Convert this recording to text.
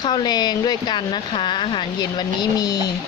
ข้าวแลงด้วยกันนะคะ อาหารเย็นวันนี้มี